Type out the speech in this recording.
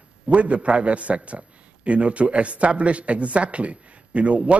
with the private sector, to establish exactly, what